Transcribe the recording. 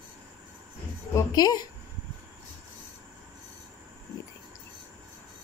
Okay, ये देखिए।